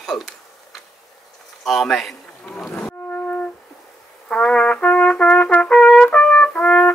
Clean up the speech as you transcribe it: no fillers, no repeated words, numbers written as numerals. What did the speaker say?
Hope. Amen.